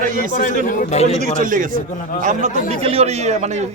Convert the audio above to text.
অন্যদিকে চলে গেছে। আমরা তো বিকেলে ওর মানে।